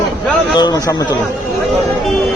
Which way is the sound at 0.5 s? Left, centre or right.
Centre.